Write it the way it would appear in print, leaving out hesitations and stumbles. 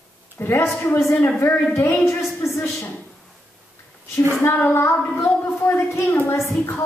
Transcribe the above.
But Esther was in a very dangerous position. She was not allowed to go before the king unless he called.